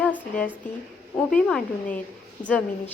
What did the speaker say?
असल्यास ती उभी मांडू नयेत. जमिनी.